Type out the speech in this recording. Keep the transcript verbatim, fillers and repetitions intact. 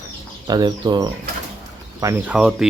তাদের তো পানি খাওয়াতেই।